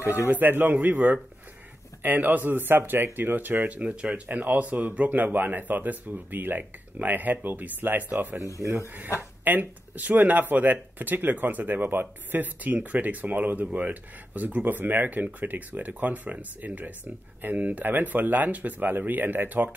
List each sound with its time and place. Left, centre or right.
0.3 s speech: right
8.6 s speech: right
9.4 s speech: right